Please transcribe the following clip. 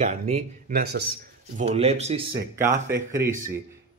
Ικανή να σας βολέψει σε κάθε χρήση.